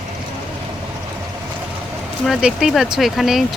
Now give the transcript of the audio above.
তোমরা দেখতেই পাচ্ছ এখানে।